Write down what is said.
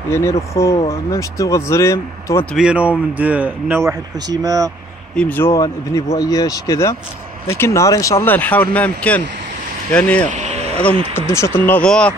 يعني رخو ما مشتو غتزريم تو تبينوا من النواحي الحسيمه، إمزون، بني بوعياش كذا. لكن النهار ان شاء الله نحاول ما أمكن يعني هذا نقدم شوط النظر.